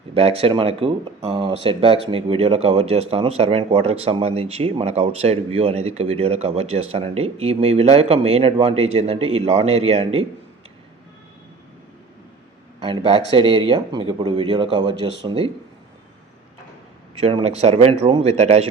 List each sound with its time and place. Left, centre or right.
0.1 s speech: right
12.8 s a man's voice: right
17.2 s speech: right